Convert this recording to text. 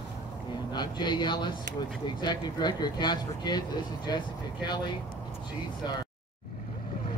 And I'm Jay Yelas with the Executive Director of Cash for Kids. This is Jessica Kelly. She's our